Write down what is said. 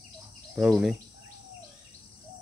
පව්නේ.